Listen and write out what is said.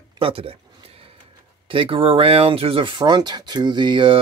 Not today. Take her around to the front to the